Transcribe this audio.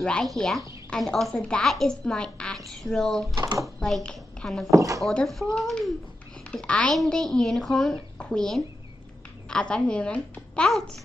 Right here. And also that is my actual, like, kind of other form. Because I'm the unicorn queen as a human. That's